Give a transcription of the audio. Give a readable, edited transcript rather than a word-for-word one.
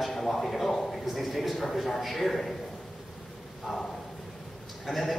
And locking at all, because these data structures aren't shared anymore. And then they